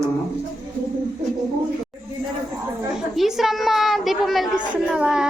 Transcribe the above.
Eshwaramma Deepam వెలిగిస్తున్నావా?